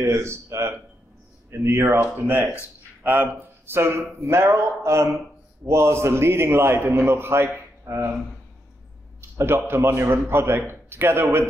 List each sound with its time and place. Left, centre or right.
0.0 s a man's voice: right
9.4 s a man's voice: right